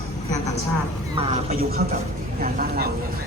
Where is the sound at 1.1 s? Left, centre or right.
Centre.